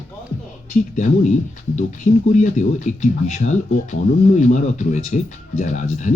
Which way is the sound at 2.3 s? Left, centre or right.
Left.